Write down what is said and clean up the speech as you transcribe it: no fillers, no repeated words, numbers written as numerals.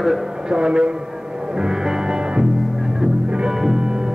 Timing.